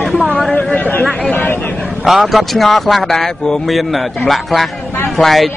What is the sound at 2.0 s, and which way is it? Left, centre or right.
A man's voice, centre.